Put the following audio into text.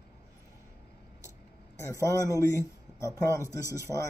And finally, I promise this is final.